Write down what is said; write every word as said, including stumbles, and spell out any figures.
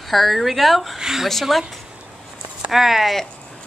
Here we go. Wish you luck. All right.